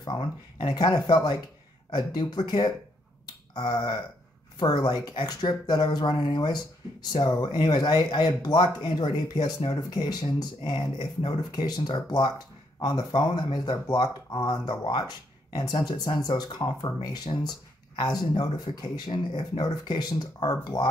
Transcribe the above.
Phone, and it kind of felt like a duplicate for like xDrip that I was running anyways. So anyways, I had blocked Android APS notifications, and if notifications are blocked on the phone, that means they're blocked on the watch. And since it sends those confirmations as a notification, if notifications are blocked,